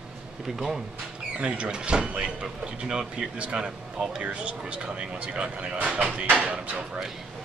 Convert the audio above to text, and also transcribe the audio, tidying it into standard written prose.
Keep it going. I know you joined the team late, but did you know this kind of Paul Pierce was coming once he got healthy and got himself right?